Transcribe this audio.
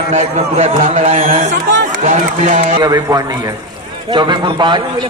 Match में पूरा ध्यान लगाए हैं, पॉइंट मिला है, अभी पॉइंट नहीं है। चौबेपुर 5।